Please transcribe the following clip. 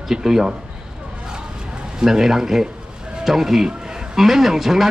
一对哦，两个人客，总去，毋免2000。